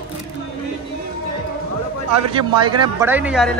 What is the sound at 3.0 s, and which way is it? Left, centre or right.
Speech, centre.